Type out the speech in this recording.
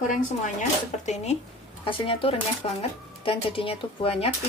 Goreng semuanya seperti ini. Hasilnya tuh renyah banget dan jadinya tuh banyak.